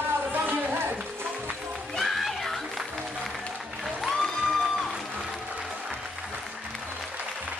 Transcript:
Above your head.